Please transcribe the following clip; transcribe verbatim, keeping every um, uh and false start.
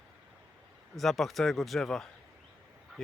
Zapach całego drzewa.